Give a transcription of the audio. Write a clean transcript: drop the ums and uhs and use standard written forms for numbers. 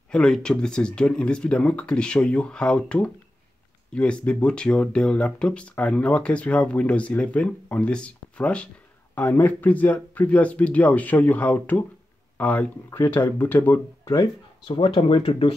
Hello YouTube, this is John. In this video, I'm going to quickly show you how to USB boot your Dell laptops. And in our case, we have Windows 11 on this flash. And in my previous video, I will show you how to create a bootable drive. So what I'm going to do